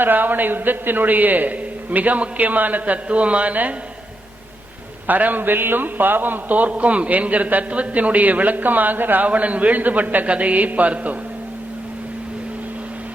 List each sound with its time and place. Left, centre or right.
0.0 s a man's voice: right
5.0 s a man's voice: right
9.2 s a man's voice: right